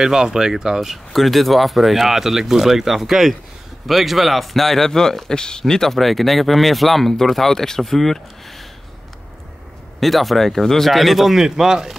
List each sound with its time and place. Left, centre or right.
0.0 s speech: centre
0.7 s speech: centre
9.9 s speech: centre